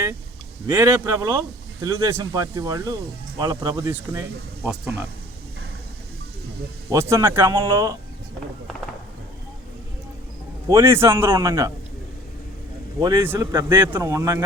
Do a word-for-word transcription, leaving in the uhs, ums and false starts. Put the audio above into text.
వేరే ప్రభలో తెలుగుదేశం పార్టీ వాళ్ళు వాళ్ళ ప్రభ తీసుకుని వస్తున్నారు. వస్తున్న క్రమంలో పోలీసులు అందరూ ఉండంగా, పోలీసులు పెద్ద ఎత్తున ఉండంగా.